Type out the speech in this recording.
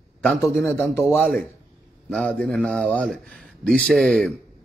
Tanto tiene, tanto vale. Nada tiene, nada vale. Dice.